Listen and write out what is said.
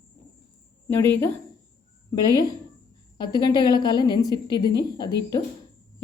ನೋಡಿ, ಈಗ ಬೆಳಗ್ಗೆ 10 ಗಂಟೆಗಳ ಕಾಲ ನೆನೆಸಿಟ್ಟಿದ್ದೀನಿ ಅದಿಟ್ಟು.